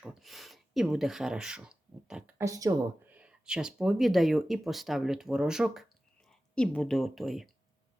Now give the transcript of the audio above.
І буде хорошо. Отак. А з цього зараз пообідаю і поставлю творожок, і буду той.